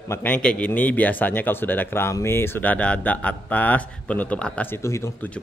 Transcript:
Makanya kayak gini biasanya kalau sudah ada keramik, sudah ada dak atas, penutup atas itu hitung 70.